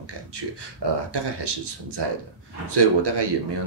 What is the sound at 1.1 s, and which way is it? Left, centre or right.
Speech, right.